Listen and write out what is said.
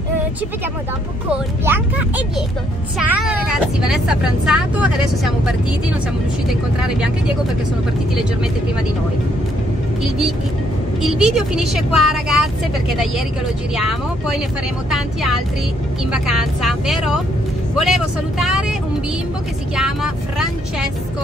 Ci vediamo dopo con Bianca e Diego. Ciao! Ragazzi, Vanessa ha pranzato e adesso siamo partiti. Non siamo riusciti a incontrare Bianca e Diego perché sono partiti leggermente prima di noi. Il video finisce qua, ragazze, perché è da ieri che lo giriamo, poi ne faremo tanti altri in vacanza, vero? Volevo salutare un bimbo che si chiama Francesco.